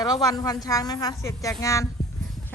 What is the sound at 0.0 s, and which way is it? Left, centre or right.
A woman's voice, centre.